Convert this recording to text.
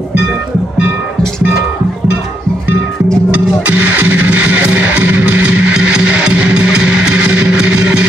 (no speech)